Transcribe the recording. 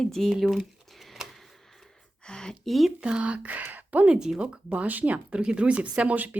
Неділю. І так, понеділок, башня. Дорогі друзі, все може піти.